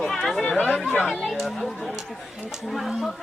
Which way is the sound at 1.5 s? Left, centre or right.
Centre.